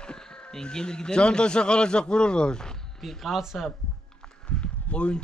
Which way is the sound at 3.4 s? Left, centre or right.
Centre.